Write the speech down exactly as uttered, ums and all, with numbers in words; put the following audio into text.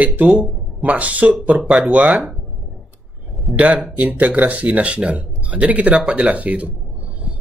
Iaitu maksud perpaduan dan integrasi nasional. Ha, jadi kita dapat jelas di situ.